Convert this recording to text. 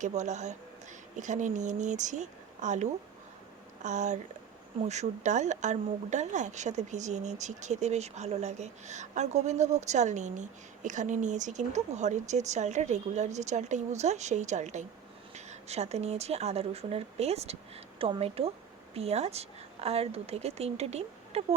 বলা হয়। এখানে নিয়ে নিয়েছি আলু আর মুসুর ডাল আর মুগ ডাল না একসাথে ভিজিয়ে নিয়েছি, খেতে বেশ ভালো লাগে। আর গোবিন্দভোগ চাল নিইনি, এখানে নিয়েছি কিন্তু ঘরের যে চালটা, রেগুলার যে চালটা ইউজ হয় সেই চালটাই। সাথে নিয়েছি আদা রসুনের পেস্ট, টমেটো, পেঁয়াজ আর 2 থেকে 3টে ডিম। একটা।